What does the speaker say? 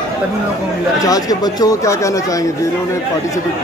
तभी उन लोगों को मिला। अच्छा, आज के बच्चों को क्या कहना चाहेंगे जिन्होंने पार्टिसिपेट?